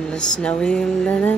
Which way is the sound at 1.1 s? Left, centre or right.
Left.